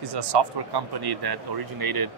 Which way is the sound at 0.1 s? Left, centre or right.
Right.